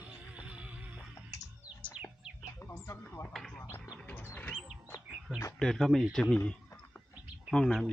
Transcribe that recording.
เดินเข้ามาอีกจะมี ห้องน้ำ